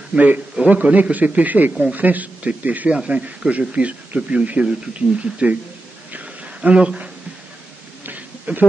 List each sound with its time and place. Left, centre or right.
0.1 s a man's voice: right
6.1 s a sound: right
8.5 s a man's voice: right